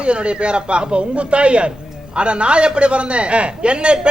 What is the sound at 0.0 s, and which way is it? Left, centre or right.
Speech, right.